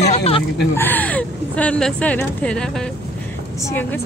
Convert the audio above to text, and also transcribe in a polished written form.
जारला जाना थाया सिगां।